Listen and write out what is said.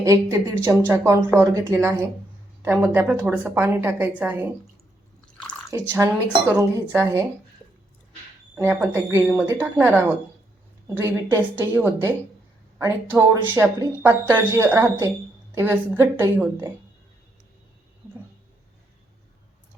1 ते 1.5 चमचा कॉर्नफ्लॉवर घेतलेला आहे. त्यामध्ये आपल्याला थोडंसं पाणी टाकायचं आहे. हे छान मिक्स करून घ्यायचं आहे आणि आपण त्या ग्रेव्हीमध्ये टाकणार आहोत. ग्रेव्ही टेस्टही होते आणि थोडीशी आपली पातळ जी राहते ते व्यवस्थित घट्टही होते.